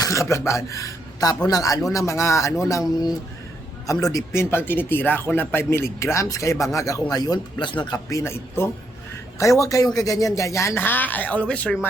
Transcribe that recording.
Kapitbahay. Tapos ng ano, ng mga ano, ng amlodipine pang tinitira ko na 5 milligrams. Kaya bangag ako ngayon plus ng kape na ito. Kaya huwag kayong kaganyan-ganyan ha. I always remind